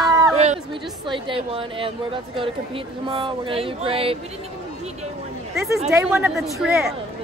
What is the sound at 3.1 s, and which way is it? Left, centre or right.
Speech, centre.